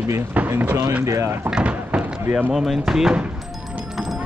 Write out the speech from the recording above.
Be enjoying their moment here.